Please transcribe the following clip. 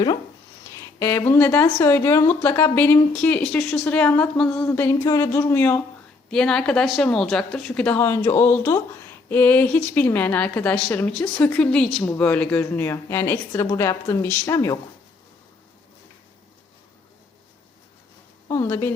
Bunu neden söylüyorum? Mutlaka benimki işte şu sırayı anlatmadınız, benimki öyle durmuyor diyen arkadaşlarım olacaktır. Çünkü daha önce oldu. Hiç bilmeyen arkadaşlarım için söküldüğü için bu böyle görünüyor. Yani ekstra burada yaptığım bir işlem yok. Onu da